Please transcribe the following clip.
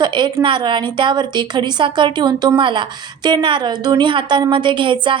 एक नारळ आणि त्यावरती खडीसाखर ठेवून तुम्हाला ते नारळ दोन्ही हातांमध्ये घ्यायचं आहे.